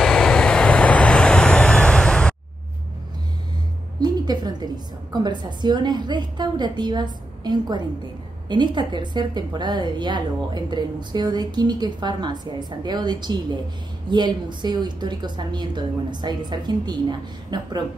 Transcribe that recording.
Límite fronterizo, conversaciones restaurativas en cuarentena. En esta tercera temporada de diálogo entre el Museo de Química y Farmacia de Santiago de Chile y el Museo Histórico Sarmiento de Buenos Aires, Argentina, nos